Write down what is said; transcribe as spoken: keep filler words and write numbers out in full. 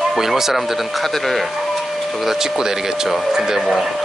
뭐 일본 사람들은 카드를 여기다 찍고 내리겠죠. 근데 뭐.